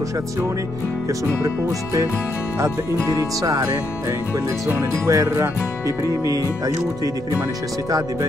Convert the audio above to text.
Associazioni che sono preposte ad indirizzare in quelle zone di guerra i primi aiuti di prima necessità, di beni.